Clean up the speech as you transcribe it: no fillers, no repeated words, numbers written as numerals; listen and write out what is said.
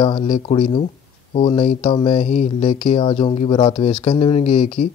ले कुड़ी नू, ओ नहीं ता मैं ही लेके आ जाऊंगी बारात वेस। कहने में ये कि।